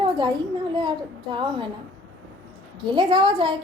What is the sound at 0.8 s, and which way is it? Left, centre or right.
Speech, centre.